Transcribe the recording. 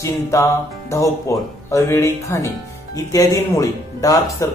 चिंता, धावपळ, अवेळी खाणे इत्यादींमुळे डार्क.